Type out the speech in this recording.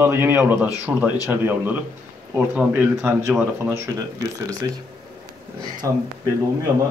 Da yeni yavrular şurada içeride yavruları. Ortalama 50 tane civarı falan şöyle gösterirsek. Tam belli olmuyor ama.